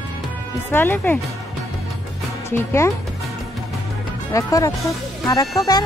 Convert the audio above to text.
इस वाले पे ठीक है, रखो रखो, हाँ रखो पैर।